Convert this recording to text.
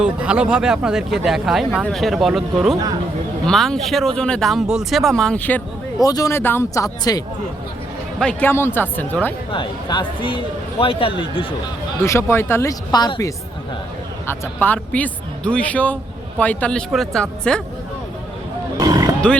ভালোভাবে আপনাদেরকে দেখায় মাংসের বলদ গরু, মাংসের ওজনে দাম বলছে বা মাংসের ওজনে দাম চাচ্ছে। ভাই কেমন চাচ্ছেন জোড়ায়? ভাই চাচ্ছি 45 200। 245 per piece. হ্যাঁ। আচ্ছা, পার পিস 245 করে চাচ্ছে। 2।